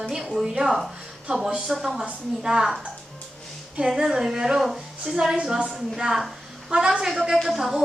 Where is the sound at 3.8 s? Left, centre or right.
Centre.